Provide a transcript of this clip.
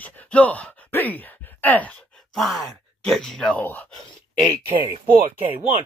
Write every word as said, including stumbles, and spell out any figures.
The P S five Digital. eight K, four K, one